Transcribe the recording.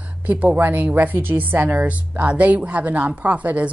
People running refugee centers. They have a nonprofit as